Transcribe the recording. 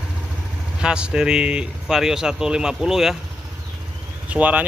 Khas dari Vario 150 ya. Suaranya.